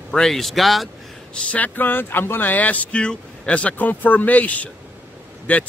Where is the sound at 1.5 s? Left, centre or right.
Left.